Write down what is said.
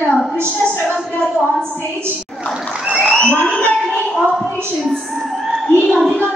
Krishna Sravanth garu on stage. Vanitha operations ఈ మధ్య.